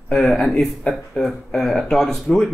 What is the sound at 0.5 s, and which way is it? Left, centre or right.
Speech, centre.